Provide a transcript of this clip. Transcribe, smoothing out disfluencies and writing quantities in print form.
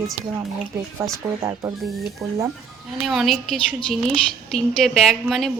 গেছিলাম, আমিও ব্রেকফাস্ট করে তারপর বেরিয়ে পড়লাম। এখানে অনেক কিছু জিনিস, তিনটে ব্যাগ মানে।